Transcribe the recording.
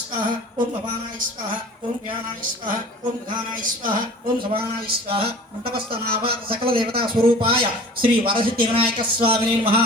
స్వాహ. ఓం అపానాయ స్వాహ. ఓం వ్యానాయ స్వాహ. ఓం ఉదానాయ స్వాహ. ఓం సమానాయ స్వాహ. మంటపస్థనాభ సకల దేవతా స్వరూపాయ శ్రీ వరసిద్ధి వినాయక స్వామినే నమః.